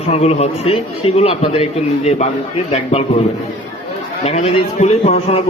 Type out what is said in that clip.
পড়াশোনাগুলো হচ্ছে সেগুলো আপনাদের একটু নিজে বাড়িতে দেখভাল করবেন। দেখা যায় যে স্কুলে পড়াশোনা।